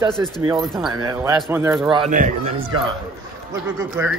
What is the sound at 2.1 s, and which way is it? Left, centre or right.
Speech, right.